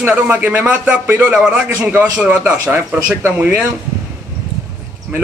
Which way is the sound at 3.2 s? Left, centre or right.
Right.